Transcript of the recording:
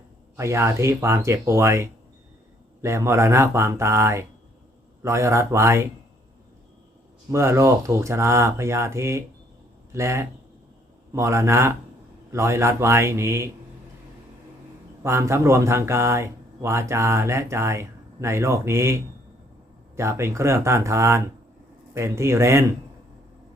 พยาธิความเจ็บป่วย และมรณะความตาย ร้อยรัดไว้ เมื่อโลกถูกชราพยาธิ และ มรณะ ร้อยรัดไว้นี้ ความสำรวมทางกาย วาจาและใจในโลกนี้ จะเป็นเครื่องต้านทาน เป็นที่เร้น